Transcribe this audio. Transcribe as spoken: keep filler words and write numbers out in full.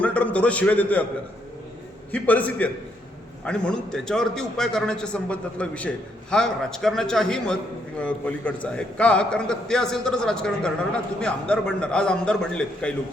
Donald Trump दररोज शिव्या देतोय आपल्याला. ही परिस्थिती आहे आणि म्हणून त्याच्यावरती उपाय करण्याच्या संबंधातला विषय हा राजकारणाच्याही मत पलीकडचा आहे. का? कारण का ते असेल तरच राजकारण करणार ना. तुम्ही आमदार बनणार, आज आमदार बनलेत काही लोक.